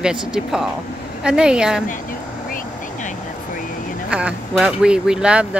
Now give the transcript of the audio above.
Vincent de Paul. And they, That new ring thing I have for you, you know. Well, we love the